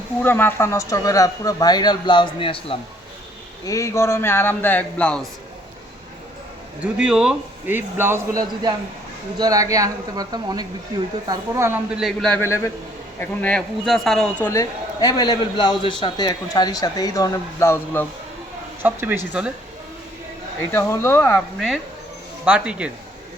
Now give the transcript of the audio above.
পুরো মাথা নষ্ট করা পুরো ভাইরাল ব্লাউজ নিয়ে আসলাম। এই গরমে আরামদায়ক ব্লাউজ। যদিও এই ব্লাউজগুলো যদি আমি পূজার আগে আনতে পারতাম অনেক বিক্রি হইতো, তারপরেও আলহামদুলিল্লাহ এগুলো অ্যাভেলেবেল। এখন পূজা ছাড়াও চলে অ্যাভেলেবেল ব্লাউজের সাথে, এখন শাড়ির সাথে এই ধরনের ব্লাউজগুলো সবচেয়ে বেশি চলে। এটা হলো আপনার বাটিকের।